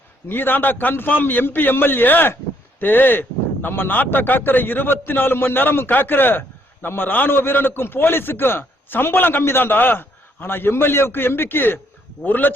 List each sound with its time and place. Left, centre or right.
0.3 s a man's voice: left